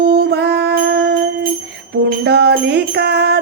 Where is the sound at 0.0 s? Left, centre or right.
Right.